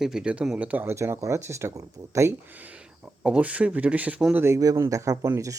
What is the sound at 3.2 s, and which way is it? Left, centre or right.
Speech, centre.